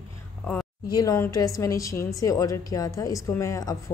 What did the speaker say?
और ये long dress मैंने शीन से ऑर्डर किया था, इसको मैं अब।